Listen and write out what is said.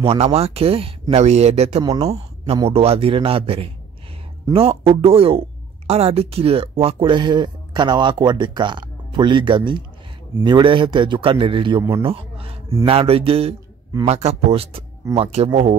Mwana wake na wĩyendete mũno na mũndũ wathire na mbere. No ũndũ ũyũ arandĩkire wa kũrehe kana wa kwandĩka polygamy nĩ ũrehete njũkanĩrĩrio mũno na andũ aingĩ makapost makĩmũhũra.